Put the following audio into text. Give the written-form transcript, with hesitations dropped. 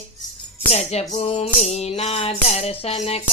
બ્રજભૂમિના દર્શન.